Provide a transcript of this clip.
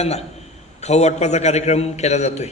खाऊ वाटपाचा कार्यक्रम केला जातोय.